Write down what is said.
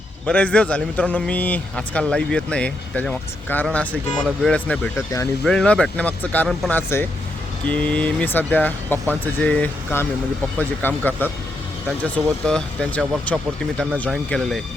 बरेच दिवस झाले मित्रांनो, मी आजकाल लाईव्ह येत नाही. त्याच्यामागचं कारण असं आहे की मला वेळच नाही भेटत आहे आणि वेळ न भेटण्यामागचं कारण पण असं आहे की मी सध्या पप्पांचं जे काम आहे, म्हणजे पप्पा जे काम करतात त्यांच्यासोबत त्यांच्या वर्कशॉपवरती मी त्यांना जॉईन केलेलं आहे.